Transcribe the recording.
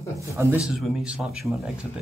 And this is where me Slapshaman exhibit.